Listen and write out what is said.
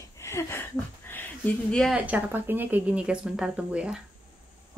Jadi dia cara pakainya kayak gini guys, bentar tunggu ya.